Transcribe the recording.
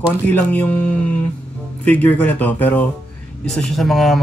Konti lang yung figure ko nito, pero isa siya sa mga